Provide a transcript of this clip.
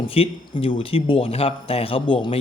คิดอยู่ที่บวกนะครับ แต่เขาบวกไม่